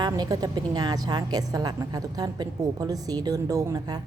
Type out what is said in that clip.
าพนี้ก็จะเป็นงาช้างแกะสลักนะคะ ทุกท่านเป็นปู่พระฤาษีเดินดงนะคะ